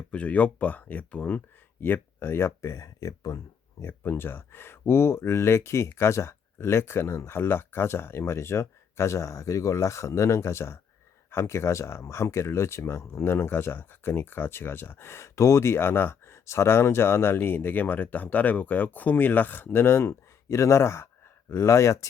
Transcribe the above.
예쁘죠. יפה 예쁜, יפה 예쁜, 예쁜 자. ולכי 가자. לך는 할락 가자 이 말이죠. 가자. 그리고 לך 너는 가자. 함께 가자. 뭐 함께를 넣었지만 너는 가자. 그러니까 같이 가자. דודי ענה 사랑하는 자 ענה לי 내게 말했다. 한번 따라해 볼까요? קומי לך 너는 일어나라. רעייתי.